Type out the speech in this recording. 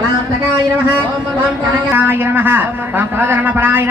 కలాంతకాయ నమః. ఓం కనకాయ నమః. ఓం కులధర్మపరాయణ.